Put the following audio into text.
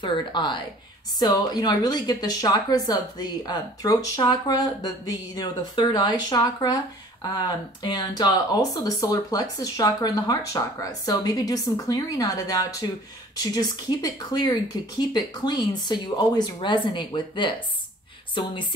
Third eye. So, you know, I really get the chakras of the throat chakra, the third eye chakra, and also the solar plexus chakra and the heart chakra. So maybe do some clearing out of that to just keep it clear and to keep it clean so you always resonate with this. So when we